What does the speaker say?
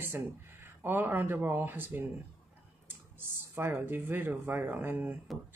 All around the world has been viral, the video viral, and.